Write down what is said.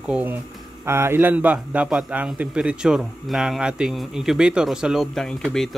Kung ilan ba dapat ang temperature ng ating incubator o sa loob ng incubator.